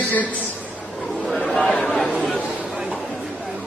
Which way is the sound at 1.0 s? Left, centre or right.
Centre.